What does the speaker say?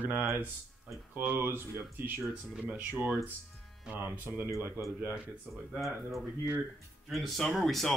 Organize like clothes. We got t-shirts, some of the mesh shorts, some of the new like leather jackets, stuff like that. And then over here during the summer, we sell.